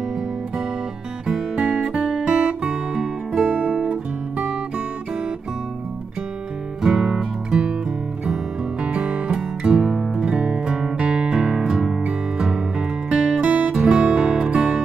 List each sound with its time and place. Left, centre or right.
1.2 s music: centre
3.6 s guitar: right
6.8 s music: centre
8.8 s music: right
13.4 s music: right
13.7 s music: right